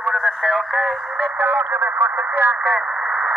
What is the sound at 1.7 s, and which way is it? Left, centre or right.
Speech, right.